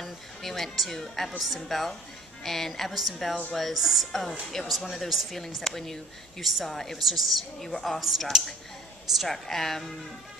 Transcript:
We went to Abu Simbel, and Abu Simbel was, oh, it was one of those feelings that when you saw it, it was just, you were awestruck.